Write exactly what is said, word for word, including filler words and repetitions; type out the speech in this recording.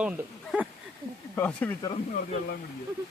ഉണ്ട്. കുറച്ച് മിച്ചറന്ന് കുറച്ച് വെള്ളം കുടിക്കുക.